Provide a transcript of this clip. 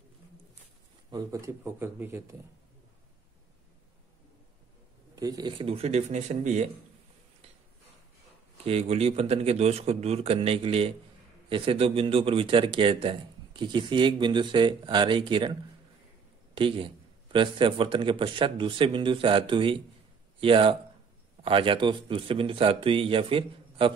अभिपथी focus भी कहते हैं। ठीक है, इसकी दूसरी डेफिनेशन भी है कि गोलीय उपपतन के दोष को दूर करने के लिए ऐसे दो बिंदुओं पर विचार किया जाता है कि किसी एक बिंदु से आ रही किरण, ठीक है, पृष्ठ से अपवर्तन के पश्चात दूसरे बिंदु से आती हुई या तो दूसरे बिंदु से आती हुई या फिर।